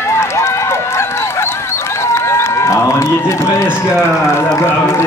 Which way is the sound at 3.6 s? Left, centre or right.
Left.